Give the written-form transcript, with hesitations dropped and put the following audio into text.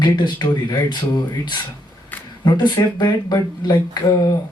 Complete a story, right? So it's not a safe bet, but like.